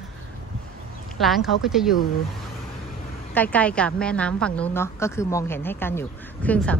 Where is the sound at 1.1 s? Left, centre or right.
Centre.